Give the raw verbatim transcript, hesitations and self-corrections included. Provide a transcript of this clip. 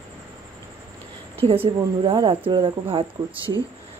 ঠিক আছে বন্ধুরা, রাত্রিবেলা দেখো ভাত করছি।